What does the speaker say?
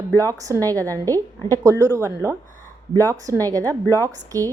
Blocks ఉన్నాయి కదండి, అంటే కొల్లూరు 1లో బ్లాక్స్ ఉన్నాయి కదా, బ్లాక్స్కి.